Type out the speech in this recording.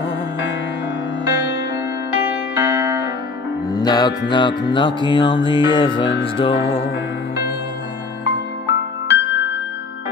Knock, knock, knocking on the heaven's door.